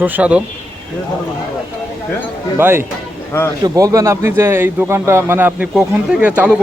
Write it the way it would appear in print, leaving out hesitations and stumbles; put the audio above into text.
সুস্বাদু। ভাই, একটু বলবেন আপনি যে এই দোকানটা মানে আপনি কখন থেকে চালু?